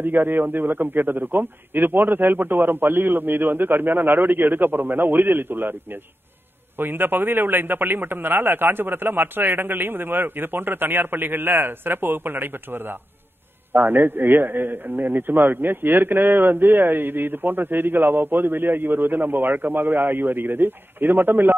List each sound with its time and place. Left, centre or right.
0.0 s a man's voice: right
6.8 s a man's voice: right